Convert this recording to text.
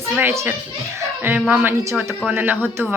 Вечір. Мама нічого такого не наготувала.